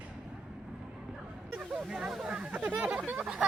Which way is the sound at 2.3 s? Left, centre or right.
Right.